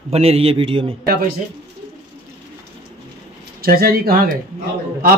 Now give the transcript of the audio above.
बने रहिए वीडियो में। आप ऐसे चाचा जी कहाँ गए आप?